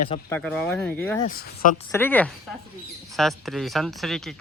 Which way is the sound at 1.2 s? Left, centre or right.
Left.